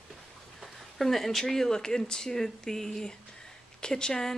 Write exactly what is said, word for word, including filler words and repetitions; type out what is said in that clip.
From the entry, you look into the kitchen.